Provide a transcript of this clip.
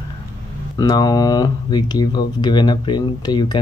Now we given a print. You can